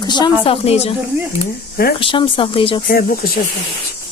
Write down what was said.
Kışa mı saklayacaksın? He? Kışa mı saklayacaksın? He, bu kışa saklayacağım.